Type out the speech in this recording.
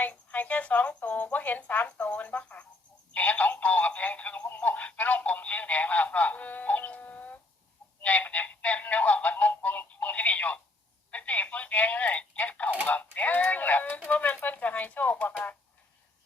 ให้แค่สองตัวบ่เห็นสามตัวแม่นบ่ค่ะ เห็นสองตัวครับแดงคือผมเป็นวงกลมสีแดงนะครับว่า อืม ไงเป็นแดงในความฝันมองเบิ่งที่นี่อยู่เป็นสีปืนแดงเลย79ครับแดงนะ บ่แม่นเพิ่นจะให้โชคบ่ค่ะ